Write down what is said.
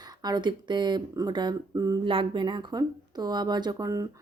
আর ওদিকতে ওটা লাগবে না এখন। তো আবার যখন।